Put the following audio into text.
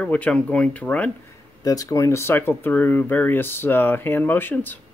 Which I'm going to run. That's going to cycle through various hand motions.